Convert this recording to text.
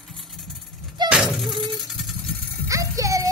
Don't worry. I get it.